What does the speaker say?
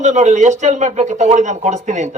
ನೋಡಿಲ್ಲ. ಎಷ್ಟು ಹೆಲ್ಮೆಟ್ ಬೇಕು ತಗೊಳ್ಳಿ, ನಾನು ಕೊಡಿಸ್ತೀನಿ ಅಂತ.